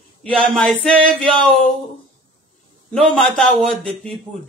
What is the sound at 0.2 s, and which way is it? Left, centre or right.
A man's voice, centre.